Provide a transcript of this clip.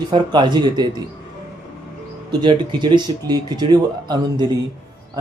फार काळजी घेते ती. तुझ्यासाठी खिचडी शिकली, खिचडी आणून दिली.